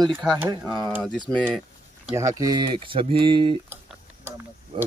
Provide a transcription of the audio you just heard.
लिखा है जिसमें यहाँ के सभी।